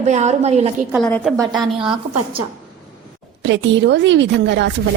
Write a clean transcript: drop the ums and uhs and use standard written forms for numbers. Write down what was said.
76 మరియు lucky colour అయితే బఠానీ ఆకు పచ్చ. ప్రతిరోజు ఈ విధంగా రాశి.